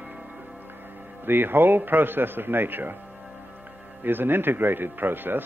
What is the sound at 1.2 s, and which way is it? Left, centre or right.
Speech, right.